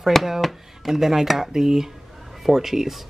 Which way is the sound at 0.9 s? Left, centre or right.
Centre.